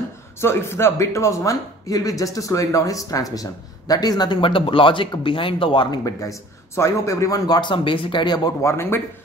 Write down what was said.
So if the bit was 1, he will be just slowing down his transmission. That is nothing but the logic behind the warning bit, guys. So I hope everyone got some basic idea about warning bit.